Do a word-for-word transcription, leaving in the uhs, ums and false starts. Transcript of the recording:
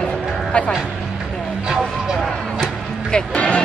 High five. Okay.